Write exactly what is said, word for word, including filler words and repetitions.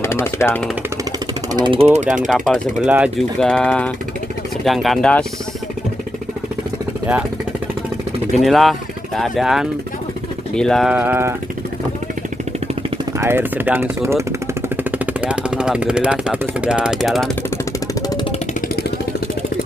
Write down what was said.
Teman-teman sedang menunggu dan kapal sebelah juga sedang kandas. Ya, beginilah keadaan bila air sedang surut. Ya, alhamdulillah satu sudah jalan.